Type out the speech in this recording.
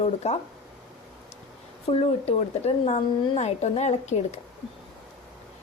കൊടുക്കാം. ഫുള്ളും ഇട്ട് കൊടുത്തിട്ട് നന്നായിട്ടൊന്ന് ഇളക്കിയെടുക്കാം.